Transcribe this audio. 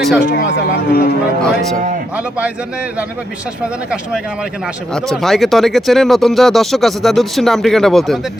Customer আছে আলহামদুলিল্লাহ। তোমার ভাই ভালো পাই জন্য, জানে বা বিশ্বাস পাই জন্য কাস্টমার এখানে আমার এখানে আসে, বুঝতে আচ্ছা, ভাইকে তো অনেকে চেনেন, নতুন যারা দর্শক আছে তাদের উদ্দেশ্যে নাম ঠিকানা বলতেন। আমাদের।